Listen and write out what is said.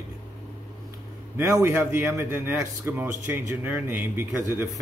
Now we have the Edmonton Eskimos changing their name because it